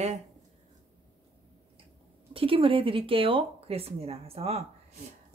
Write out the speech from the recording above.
튀김을 해드릴게요. 그랬습니다. 그래서.